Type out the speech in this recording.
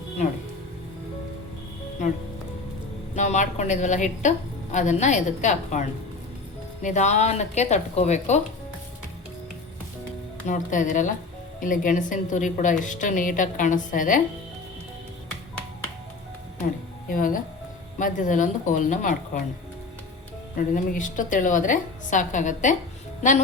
ನೋಡಿ ನೋಡಿ, ನಾವು ಮಾಡ್ಕೊಂಡಿದ್ವಲ್ಲ ಹಿಟ್ಟು, ಅದನ್ನು ಇದಕ್ಕೆ ಹಾಕೋಣ. ನಿಧಾನಕ್ಕೆ ತಟ್ಕೋಬೇಕು. ನೋಡ್ತಾ ಇದ್ದೀರಲ್ಲ, ಇಲ್ಲಿ ಗೆಣಸಿನ ತುರಿ ಕೂಡ ಎಷ್ಟು ನೀಟಾಗಿ ಕಾಣಿಸ್ತಾ ಇದೆ ನೋಡಿ. ಇವಾಗ ಮಧ್ಯದಲ್ಲೊಂದು ಹೋಲ್ನ ಮಾಡ್ಕೊಳ್ಳೋಣ. ನೋಡಿ, ನಮಗೆ ಇಷ್ಟು ತೆಳುವಾದರೆ ಸಾಕಾಗತ್ತೆ. ನಾನು.